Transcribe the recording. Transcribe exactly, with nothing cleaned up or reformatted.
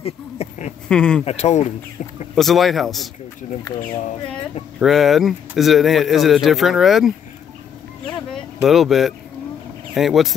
I told him. What's the lighthouse? I've been coaching him for a while. Red. Red. Is it is it a different red? A little bit. Little bit. Hey, what's